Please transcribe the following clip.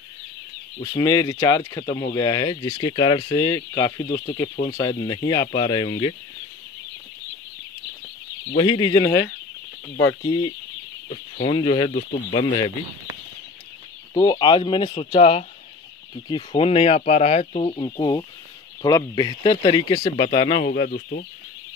उसमें रिचार्ज ख़त्म हो गया है, जिसके कारण से काफ़ी दोस्तों के फ़ोन शायद नहीं आ पा रहे होंगे। वही रीज़न है, बाकी फ़ोन जो है दोस्तों बंद है अभी। तो आज मैंने सोचा क्योंकि फ़ोन नहीं आ पा रहा है तो उनको थोड़ा बेहतर तरीके से बताना होगा दोस्तों।